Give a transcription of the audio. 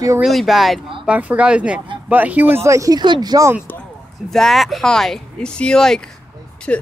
Feel really bad, but I forgot his name. But he was like, he could jump that high. You see, like,